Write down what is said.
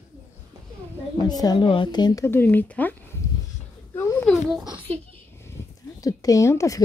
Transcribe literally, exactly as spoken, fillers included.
Marcelo, ó, tenta dormir, tá? Eu não vou conseguir. Tu tenta, fica.